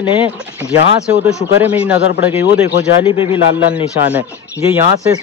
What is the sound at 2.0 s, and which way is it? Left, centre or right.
Speech, left.